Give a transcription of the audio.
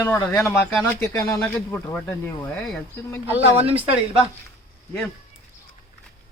ನೋಡೋದು ಏನು ಮಕಾನ ತಿಕ್ಕನ ಅನ್ನಕತ್ಬಿಟ್ರು ಒಟ್ಟ ನೀವು ಹೆಚ್ಚಿನ ಮಂದಿ. ಅಲ್ಲ, ಒಂದ್ ನಿಮಿಷ ತಡಿ, ಇಲ್ಲಿ ಬಾ. ಏನು?